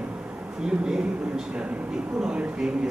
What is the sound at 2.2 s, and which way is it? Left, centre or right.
Speech, centre.